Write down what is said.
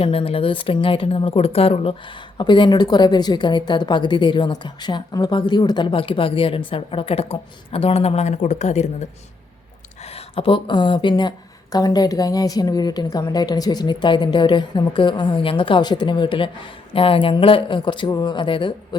ഉണ്ടെന്നുള്ളത് സ്ട്രിങ് ആയിട്ടാണ് നമ്മൾ കൊടുക്കാറുള്ളൂ. അപ്പോൾ ഇത് എന്നോട് കുറേ പേര് ചോദിക്കാറുണ്ട്, ഇത്ത അത് പകുതി തരുമോ എന്നൊക്കെ. പക്ഷേ നമ്മൾ പകുതി കൊടുത്താൽ ബാക്കി പകുതി ബാലൻസ് അവിടെ കിടക്കും. അതുകൊണ്ടാണ് നമ്മളങ്ങനെ കൊടുക്കാതിരുന്നത്. അപ്പോൾ പിന്നെ കമൻറ്റായിട്ട് കഴിഞ്ഞ ആഴ്ച ഞാൻ വീഡിയോ ഇട്ടിന് കമൻറ്റായിട്ടാണ് ചോദിച്ചിട്ടുണ്ട്, ഇത്ത ഇതിന്റെ ഒരു നമുക്ക് ഞങ്ങൾക്ക് ആവശ്യത്തിന് വീട്ടിൽ ഞങ്ങൾ കുറച്ച്, അതായത്.